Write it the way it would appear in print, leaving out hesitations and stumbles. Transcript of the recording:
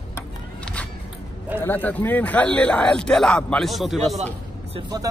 3-2، خلي العيال تلعب. معلش صوتي بس.